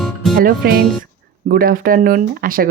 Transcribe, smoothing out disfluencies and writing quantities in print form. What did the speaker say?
Hello friends, good afternoon. Asha.